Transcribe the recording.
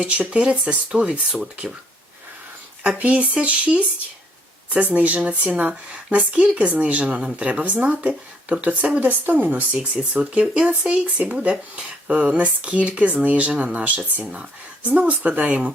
4 – це 100%. А 56 – це знижена ціна. Наскільки знижено, нам треба взнати. Тобто це буде 100 мінус х відсотків. І оце х і буде наскільки знижена наша ціна. Знову складаємо.